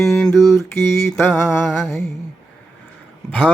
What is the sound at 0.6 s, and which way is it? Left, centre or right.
Mantra, left.